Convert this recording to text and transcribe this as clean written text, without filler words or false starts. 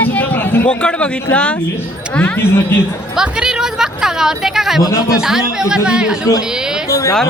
बोकड बघितला? नक्कीच नक्कीच. बकरी रोज बघता गावात, ते का काय बघू? 10 रुपये उगाच वाया घालू हे. 10.